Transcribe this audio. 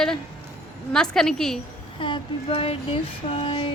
মাঝখানে কি? Happy birthday.